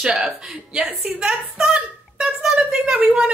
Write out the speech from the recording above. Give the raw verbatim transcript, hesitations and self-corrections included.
Chef. Yeah, see, that's not, that's not a thing that we want.